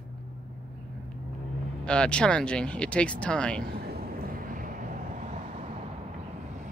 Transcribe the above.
Challenging. It takes time.